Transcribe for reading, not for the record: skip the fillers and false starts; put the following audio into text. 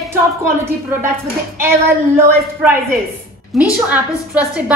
Top quality products with the ever lowest prices. Meesho app is trusted by